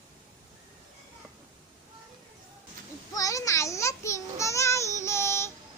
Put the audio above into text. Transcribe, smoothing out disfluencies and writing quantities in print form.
ഇപ്പോൾ നല്ല തിങ്കളായില്ലേ?